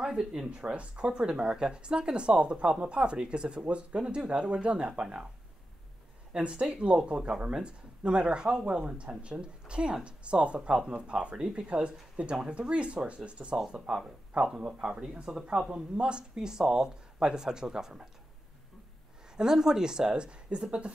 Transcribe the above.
Private interests, corporate America, is not going to solve the problem of poverty, because if it was going to do that, it would have done that by now. And state and local governments, no matter how well-intentioned, can't solve the problem of poverty because they don't have the resources to solve the problem of poverty, and so the problem must be solved by the federal government. And then what he says is that, but the